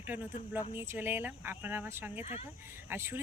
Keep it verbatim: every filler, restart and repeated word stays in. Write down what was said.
একটা নতুন ব্লগ নিয়ে চলে এলাম, আপনারা আমার সঙ্গে থাকুন। আর শুরু।